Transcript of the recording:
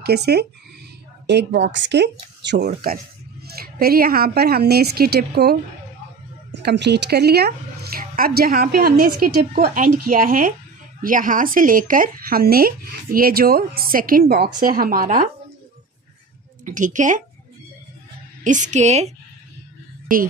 से एक बॉक्स के छोड़कर। फिर यहाँ पर हमने इसकी टिप को कंप्लीट कर लिया। अब जहाँ पे हमने इसकी टिप को एंड किया है, यहाँ से लेकर हमने ये जो सेकंड बॉक्स है हमारा, ठीक है, इसके।